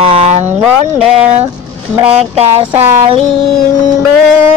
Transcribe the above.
Bondel, mereka saling.